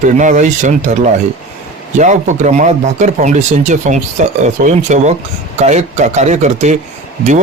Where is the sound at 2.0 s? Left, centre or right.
Right.